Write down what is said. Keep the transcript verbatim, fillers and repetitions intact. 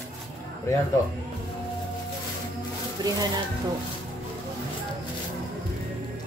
Priyanto. Brihan na to.